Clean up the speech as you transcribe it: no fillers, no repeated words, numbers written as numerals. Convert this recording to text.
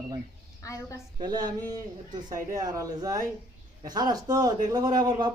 আয়োগ। তাহলে আমি একটু সাইডে আড়ালে যাই। খারাস তো দেখলে পরে আবার।